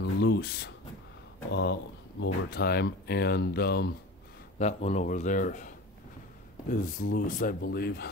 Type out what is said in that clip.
Loose over time, and that one over there is loose, I believe.